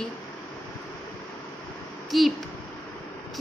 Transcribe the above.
Keep.